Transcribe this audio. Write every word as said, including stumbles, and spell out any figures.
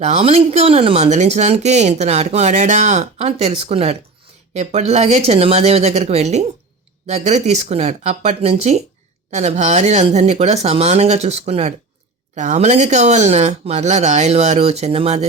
రామలింగ కవి నన్ను మందలించడానికే ఇంత నాటకం ఆడాడా అని తెలుసుకున్నాడు. ఎప్పటిలాగే చిన్నమాదేవి దగ్గరకు వెళ్ళి దగ్గరకు తీసుకున్నాడు. అప్పటి నుంచి తన భార్యలందరినీ కూడా సమానంగా చూసుకున్నాడు. రామలింగ కవి వలన మరలా రాయలవారు, చిన్నమాదేవి.